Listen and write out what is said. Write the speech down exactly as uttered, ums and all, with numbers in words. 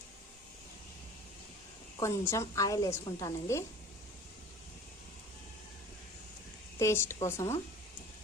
కొంచెం oil వేసుకుంటానండి taste కోసము.